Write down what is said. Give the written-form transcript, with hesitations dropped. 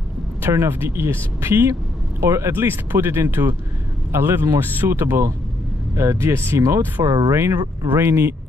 Turn off the ESP, or at least put it into a little more suitable DSC mode for a rainy